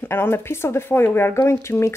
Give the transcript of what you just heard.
And on a piece of the foil we are going to mix